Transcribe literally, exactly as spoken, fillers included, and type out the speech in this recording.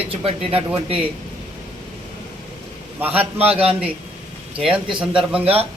తెచ్చిపెట్టినటువంటి మహాత్మా గాంధీ జయంతి సందర్భంగా.